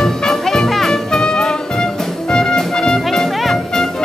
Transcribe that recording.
I'll pay you back. Pay you back.